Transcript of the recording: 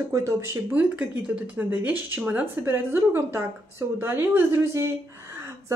Какой-то общий быт, какие-то тут надо вещи, чемодан собирать. С другом так, все удалил из друзей.